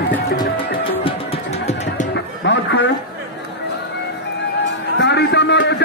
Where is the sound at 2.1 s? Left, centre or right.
Left.